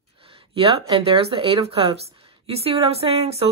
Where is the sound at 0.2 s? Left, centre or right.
Centre.